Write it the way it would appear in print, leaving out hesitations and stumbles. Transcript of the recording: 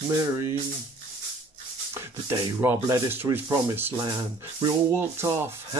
Mary. The day Rob led us to his promised land, we all walked off.